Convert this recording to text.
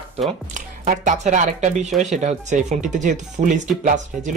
তো আর তাছাড়া আরেকটা বিষয়, সেটা হচ্ছে এই ফোনটিতে যেহেতু full HD plus.